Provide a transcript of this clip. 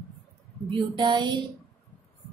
Butyl.